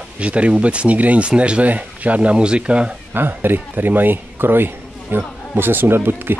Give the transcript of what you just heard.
Že tady vůbec nikde nic neřve, žádná muzika. A tady mají kroj, jo, musím sundat botky.